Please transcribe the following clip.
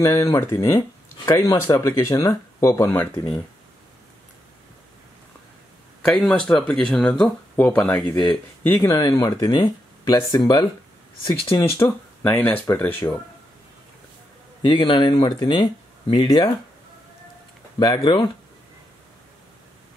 ನಾನೇನು ಮಾಡ್ತೀನಿ, ಕೈನ್ ಮಾಸ್ಟರ್ ಅಪ್ಲಿಕೇಶನ್ನ ಓಪನ್ ಮಾಡ್ತೀನಿ. ಕೈನ್ ಮಾಸ್ಟರ್ ಅಪ್ಲಿಕೇಶನ್ ಅನ್ನೋದು ಓಪನ್ ಆಗಿದೆ. ಈಗ ನಾನೇನು ಮಾಡ್ತೀನಿ, plus symbol 16:9 aspect ratio. ಈಗ ನಾನೇನು ಮಾಡ್ತೀನಿ, ಮೀಡಿಯಾ ಬ್ಯಾಕ್ಗ್ರೌಂಡ್.